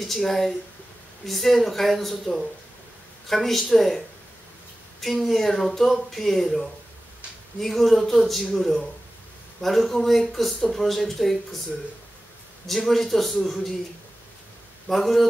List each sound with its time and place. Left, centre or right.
0.0 s speech: centre
5.0 s speech: centre
12.6 s speech: centre
14.9 s speech: centre